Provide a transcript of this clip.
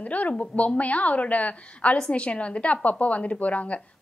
வந்துட்டு ஒரு பொம்மையா அவரோட ஹாலுசினேஷன்ல வந்துட்டு அப்பப்போ வந்துட்டு போறாங்க.